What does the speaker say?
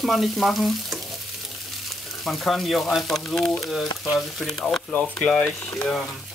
Man nicht machen. Man kann die auch einfach so quasi für den Auflauf gleich.